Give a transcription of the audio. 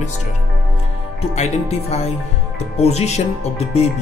To identify the position of the baby.